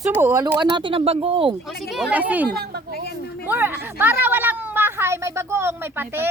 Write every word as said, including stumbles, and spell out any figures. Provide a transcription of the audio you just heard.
Subo, haluan natin ang bagoong. O sige, Huwag asin. More, para walang mahay, may bagoong, may pati.